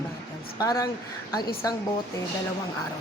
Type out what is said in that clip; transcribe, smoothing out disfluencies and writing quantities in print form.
Bottles. Parang ang isang bote, 2 araw.